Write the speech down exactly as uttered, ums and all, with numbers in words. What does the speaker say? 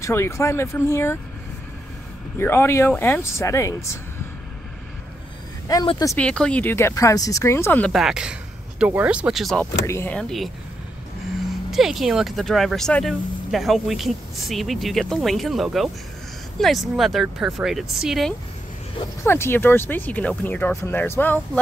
Control your climate from here, your audio and settings. And with this vehicle, you do get privacy screens on the back doors, which is all pretty handy. Taking a look at the driver's side, now we can see we do get the Lincoln logo. Nice leathered perforated seating. Plenty of door space. You can open your door from there as well.